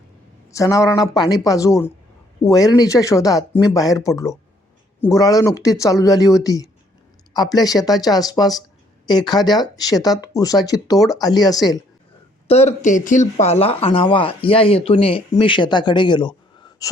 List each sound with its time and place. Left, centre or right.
0.5 s speech: centre
12.5 s speech: left